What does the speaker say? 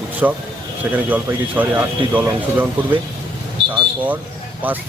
উৎসব, সেখানে জলপাইগুড়ি শহরে 8টি দল অংশগ্রহণ করবে। তারপর 5